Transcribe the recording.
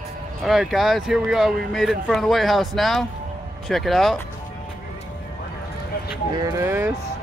All right, guys, here we are. We made it in front of the White House now. Check it out. There it is.